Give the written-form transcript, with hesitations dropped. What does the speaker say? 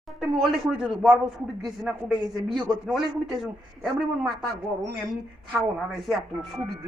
তুমি ওলে শুনেছো, বড় বড় ছুটিত গেছে না কুটে গেছে, বিয়ে করছে না, ওলে শুনেছো। এমনি মোর মাথা গরম, এমনি ছাগল হারাইছে আর তোমার ছুটি।